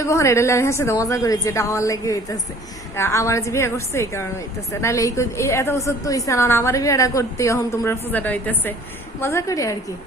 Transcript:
তখন এটা আমি সাথে মজা করি যে এটা আমার লাগে হইতেছে, আমার যে বিয়ে করছে এই কারণে হইতেছে, নাহলে এই এত বছর তো হইছে না, আমার বিয়েটা করতে এখন তোমরা পূজাটা হইতেছে, মজা করি আর কি।